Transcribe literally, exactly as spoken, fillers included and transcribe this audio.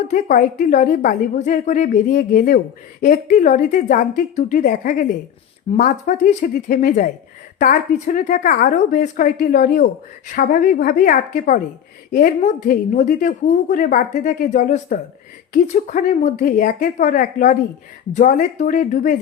মধ্যে কয়েকটি লরি বালি বোঝাই করে বেরিয়ে গেলেও একটি লরিতে যান্ত্রিক ত্রুটি দেখা গেলে মাঝপথেই সেটি থেমে যায়। তার পিছনে থাকা আরও বেশ কয়েকটি লরিও স্বাভাবিকভাবেই আটকে পড়ে। এর মধ্যেই নদীতে হু হু করে বাড়তে থাকে জলস্তর। কিছুক্ষণের মধ্যেই একের পর এক লরি জলের তোড়ে ডুবে।